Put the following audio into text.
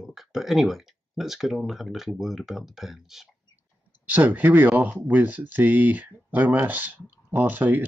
But anyway, let's get on and have a little word about the pens. So here we are with the OMAS Arte.